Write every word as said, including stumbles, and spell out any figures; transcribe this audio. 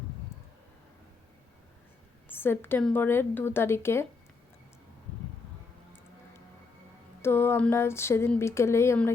সেপ্টেম্বরের দু তারিখে। তো আমরা সেদিন বিকেলেই আমরা।